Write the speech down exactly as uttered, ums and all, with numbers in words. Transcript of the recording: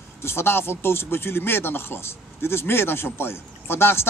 Dus vanavond toast ik met jullie meer dan een glas. Dit is meer dan champagne. Vandaag sta